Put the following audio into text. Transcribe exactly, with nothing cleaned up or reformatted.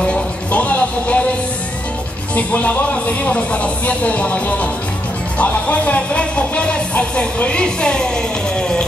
Todas las mujeres, si colaboran, seguimos hasta las siete de la mañana. A la cuenta de tres mujeres al centro. Y dice...